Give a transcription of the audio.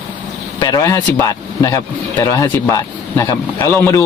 850 บาทนะครับ 850 บาทนะครับแล้วลองมาดู